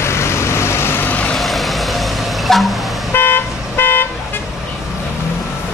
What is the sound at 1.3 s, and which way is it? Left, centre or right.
Vehicle, centre.